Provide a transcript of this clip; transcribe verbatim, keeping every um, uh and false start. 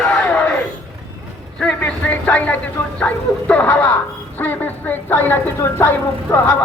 শ্রী বিশ্রী চাই না কিছু, চাই মুক্ত হাওয়া। শ্রী বিশ্রী চাই না কিছু, চাই মুক্ত হাওয়া।